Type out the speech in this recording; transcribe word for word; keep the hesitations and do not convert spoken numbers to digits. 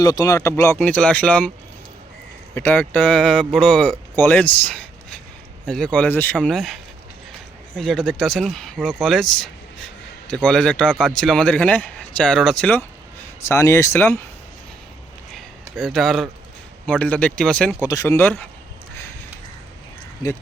নতুন একটা ব্লগ নিয়ে চলে আসলাম। এটা একটা বড় কলেজ, এই যে কলেজের সামনে এই যে এটা দেখতে আছেন বড় কলেজ। তো কলেজে একটা কাজ ছিল আমাদের এখানে, চায়ের অর্ডার ছিল, চা নিয়ে এসেছিলাম। এটার মডেলটা দেখতে পাচ্ছেন কত সুন্দর।